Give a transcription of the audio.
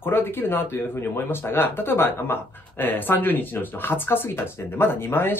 これはできるなというふうに思いましたが、例えば、30日のうちの20日過ぎた時点でまだ2万円。